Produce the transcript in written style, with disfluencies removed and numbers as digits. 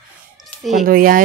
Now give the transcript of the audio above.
Sí. Cuando ya